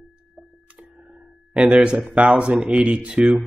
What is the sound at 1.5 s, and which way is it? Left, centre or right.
Speech, centre.